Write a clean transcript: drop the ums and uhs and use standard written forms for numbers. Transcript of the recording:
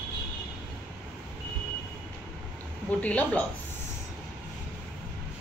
బుటీలో blouse.